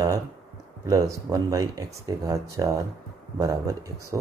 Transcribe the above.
4 plus 1/x के घात 4 बराबर 100।